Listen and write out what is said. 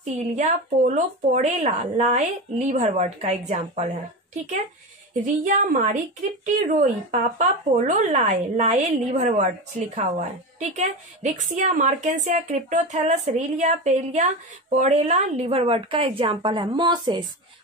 पीलिया, पोलो, पोरेला, लाए लीवरवर्ट का एग्जाम्पल है, ठीक है। रिया, मारी, क्रिप्टी, रोई, पापा, पोलो, लाए, लाए लीवरवर्ट्स लिखा हुआ है, ठीक है। रिक्सिया, मार्केंसिया, क्रिप्टोथैलस, रिलिया, पेलिया, पोरेला लीवरवर्ट का एग्जाम्पल है। मॉसेस।